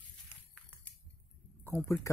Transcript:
Complicado.